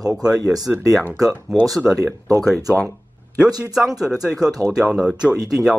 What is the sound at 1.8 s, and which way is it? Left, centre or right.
Speech, right.